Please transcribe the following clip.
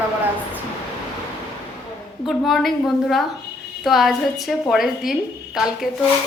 আবার আসছি। Good morning বন্ধুরা। তো আজ হচ্ছে পরের দিন। কালকে তো